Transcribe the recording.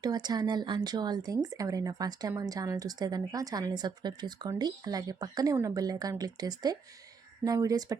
To our channel Anshu all things. ఎవరైనా first time మన channel చూస్తే కనుక ఛానల్ని సబ్స్క్రైబ్ చేసుకోండి. అలాగే పక్కనే ఉన్న bell icon click చేస్తే నా వీడియోస్.